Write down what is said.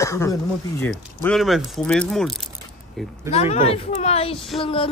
Bă, nu mă împinge. Măi, eu nu mai fumez mult. Dar nu mai fum aici lângă.